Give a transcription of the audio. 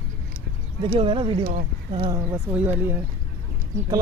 देखिए हो गया ना वीडियो। हाँ बस वही वाली है।